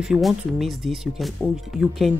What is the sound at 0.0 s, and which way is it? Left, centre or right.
Speech, centre.